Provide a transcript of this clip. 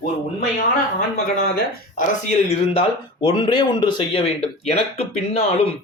ஒரு உண்மையான ஆண்மகனாக அரசியலில் இருந்தால் ஒன்றே ஒன்று செய்ய வேண்டும். எனக்கு பின்னாலும்.